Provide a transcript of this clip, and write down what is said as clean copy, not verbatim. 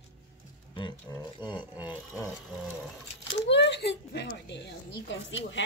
What? You gonna see what happens.